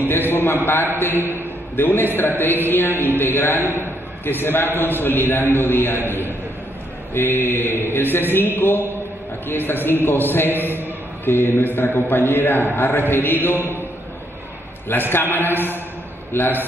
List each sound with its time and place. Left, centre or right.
0.3 s a sound: left
1.8 s a man's voice: left
7.2 s a man's voice: left
14.9 s a man's voice: left